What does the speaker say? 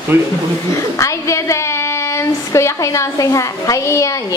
Hi, Dedems! Kuya Kino, say hi. Hi, Ian.